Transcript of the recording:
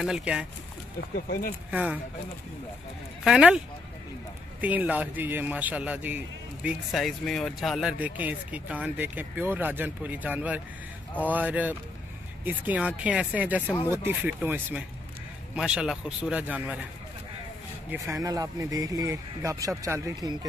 Final क्या है इसका? फाइनल? हाँ, फाइनल 3 लाख जी। ये माशाल्लाह जी बिग साइज में, और झालर देखें इसकी, कान देखें, प्योर राजनपुरी जानवर, और इसकी आंखें ऐसे हैं जैसे मोती फिट हों इसमें। माशाल्लाह खूबसूरत जानवर है। ये फाइनल आपने देख लिए, गपशप चल रही थी इनके।